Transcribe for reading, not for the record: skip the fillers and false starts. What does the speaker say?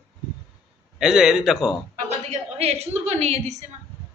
এই যে এদিক দেখো। বাবার দিকে হে সুন্দর করে নিয়ে দিছে মা।